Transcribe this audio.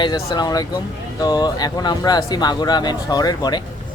আসসালামু আলাইকুম। তো এখন আমরা আছি মাগুরা মেন শহরের পরে।